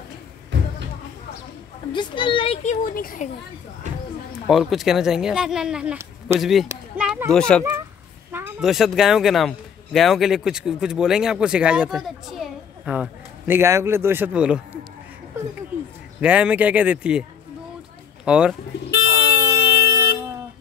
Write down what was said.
अब जिसने लड़की वो नहीं खाएगा। और कुछ कहना चाहेंगे आप? ना ना ना ना। कुछ भी? ना, ना, दो शब्द, दो शब्द गायों के नाम, गायों के लिए कुछ कुछ बोलेंगे? आपको सिखाया जाता है। बहुत अच्छी है। हाँ नहीं, गायों के लिए दो शब्द बोलो। गाय हमें क्या क्या देती है? दूध। और?